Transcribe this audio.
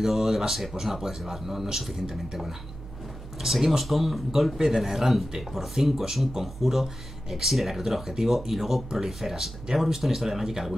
De base, pues no la puedes llevar, no es suficientemente buena. Seguimos con Golpe de la Errante. Por 5 es un conjuro, exilia la criatura objetivo y luego proliferas. Ya hemos visto en Historia de Magic.